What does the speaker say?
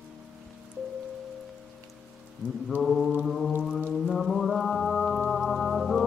Mi sono innamorato.